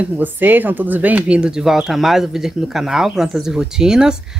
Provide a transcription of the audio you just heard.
Com vocês, são todos bem-vindos de volta a mais um vídeo aqui no canal Plantas e Rotinas.